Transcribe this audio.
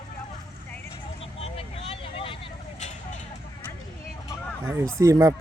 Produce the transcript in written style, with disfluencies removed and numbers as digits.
เอฟซีมา